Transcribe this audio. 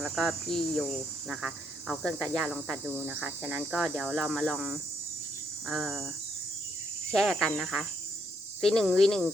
แล้วก็พี่โยนะคะ เอาเครื่องตัดหญ้าลองตัดดูนะคะ ฉะนั้นก็เดี๋ยวเรามาลอง แช่กันนะคะ C1 V1